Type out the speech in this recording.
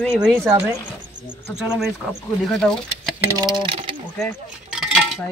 भी वही हिसाब है। तो चलो मैं इसको आपको दिखाता हूँ कि वो ओके।